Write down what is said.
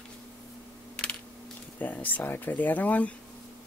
Keep that aside for the other one.